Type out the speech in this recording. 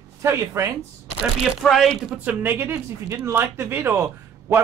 Tell your friends. Don't be afraid to put some negatives if you didn't like the vid or